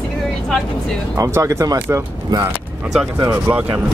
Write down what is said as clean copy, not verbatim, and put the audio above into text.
Who are you talking to? I'm talking to myself. Nah, I'm talking to a vlog camera.